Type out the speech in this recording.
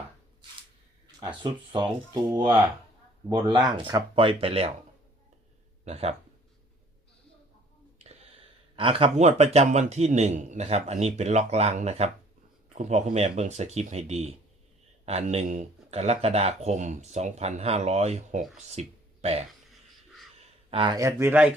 ชุด 2 ตัวบนล่างครับปล่อยไปแล้วนะครับครับงวดประจำวันที่ 1นะครับ อันนี้เป็นล็อกล่างนะครับ คุณพ่อคุณแม่เบิ่งสคริปต์ให้ดี1กรกฎาคม 2568แอดวิไล